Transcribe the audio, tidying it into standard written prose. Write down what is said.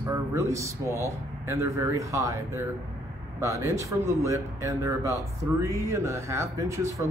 Are really small and they're very high. They're about an inch from the lip and they're about 3.5 inches from